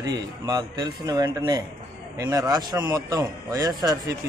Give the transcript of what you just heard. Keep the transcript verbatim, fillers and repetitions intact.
అది మాకు తెలిసిన వెంటనే నిన్న రాష్ట్రం మొత్తం వైఎస్ఆర్సీపీ.